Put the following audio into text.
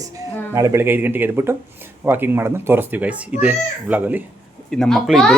ನಾಳೆ ಬೆಳಗ್ಗೆ 5 ಗಂಟೆಗೆ ಎದ್ಬಿಟ್ಟು ವಾಕಿಂಗ್ ಮಾಡೋದನ್ನ ತೋರಿಸ್ತೀವಿ ಗೈಸ್ ಇದೇ ವ್ಲಾಗಲ್ಲಿ. ನಮ್ಮ ಮಕ್ಕಳು ಇಬ್ಬರು.